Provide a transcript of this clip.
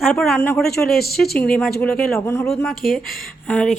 তারপর রান্নাঘরে চলে এসেছি, চিংড়ি মাছগুলোকে লবণ হলুদ মাখিয়ে।